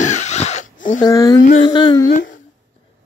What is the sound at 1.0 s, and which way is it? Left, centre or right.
Speech, centre.